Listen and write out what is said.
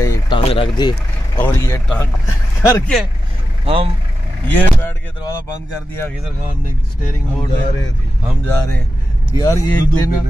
टांग रख दी और ये टांग करके हम ये बैठ के दरवाजा बंद कर दिया। खिजर खान ने स्टीयरिंग मोड़ रहे हैं, हम जा रहे हैं यार। ये एक दिन।